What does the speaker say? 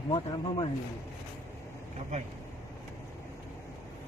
หมอตามเข้ามาอยู่ ครับไป